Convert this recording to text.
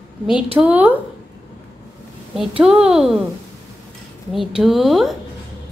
Mithu, Mithu, Mithu.